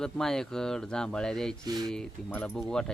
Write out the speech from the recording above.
माझ्याकड जांभळ्या द्यायची ती मला बघू वाटायची.